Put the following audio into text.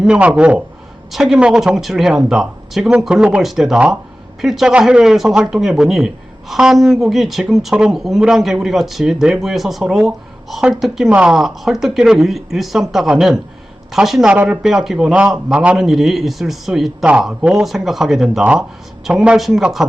임명하고 책임하고 정치를 해야 한다. 지금은 글로벌 시대다. 필자가 해외에서 활동해보니 한국이 지금처럼 우물안 개구리같이 내부에서 서로 헐뜯기를 일삼다가는 다시 나라를 빼앗기거나 망하는 일이 있을 수 있다고 생각하게 된다. 정말 심각하다.